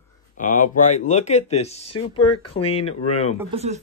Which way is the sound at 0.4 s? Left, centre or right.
Left.